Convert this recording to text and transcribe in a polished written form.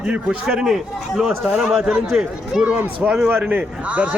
ఈ పుష్కరిణిలో స్నానం ఆచరించి పూర్వం స్వామివారిని దర్శనం.